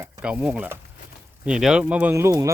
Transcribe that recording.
9 โมงแล้ว นี่เดี๋ยวมาเบิ่งลุง